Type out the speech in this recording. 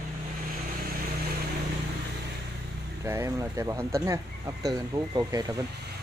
Trại em là trại bò Thanh Tính ha, ấp 4 Thành phố Cầu Kè, Trà Vinh.